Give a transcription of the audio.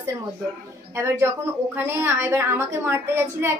মধ্যে। এবার যখন ওখানে এবার আমাকে মারতে যাচ্ছিল।